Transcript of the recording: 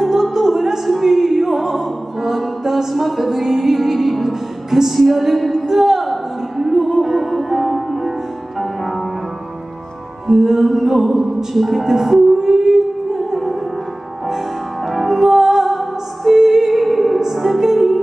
Tú eras mío, fantasma febril que se aleja burlón. La noche que te fuiste, más triste que